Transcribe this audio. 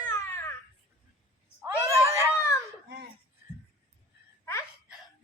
হ্যাঁ।